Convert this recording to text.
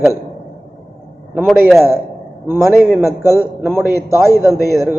நம்முடைய மனைவி மக்கள், நம்முடைய தாய் தந்தையர்கள்.